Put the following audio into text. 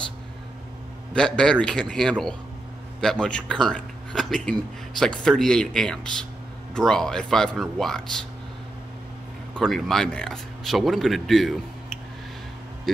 That battery can't handle that much current. I mean, it's like 38 amps draw at 500 watts, according to my math. So what I'm going to do